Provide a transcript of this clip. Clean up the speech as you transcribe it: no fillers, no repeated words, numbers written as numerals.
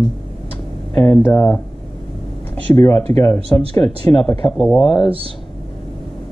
And should be right to go. So I'm just going to tin up a couple of wires.